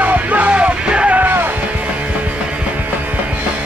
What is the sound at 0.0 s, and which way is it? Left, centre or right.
Music, right.